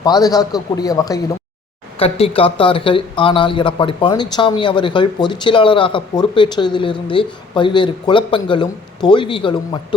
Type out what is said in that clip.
பாதுகாக்கக்கூடிய வகையிலும் கட்டி காத்தார்கள். ஆனால் எடப்பாடி பழனிசாமி அவர்கள் பொதுச்செயலாளராக பொறுப்பேற்றதிலிருந்து பல்வேறு குழப்பங்களும் தோல்விகளும் மட்டும்.